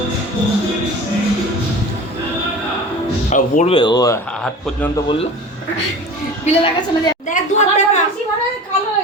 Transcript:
আর পড়বে ও হাত পর্যন্ত বললো। বিলে দেখাচ্ছে না। দেখ, দু হাত দেখা। কালো।